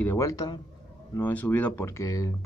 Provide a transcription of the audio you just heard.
Y de vuelta. No he subido porque